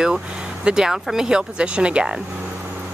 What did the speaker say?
The down from the heel position again.